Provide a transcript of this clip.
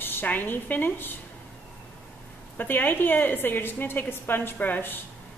Shiny finish. But the idea is that you're just going to take a sponge brush.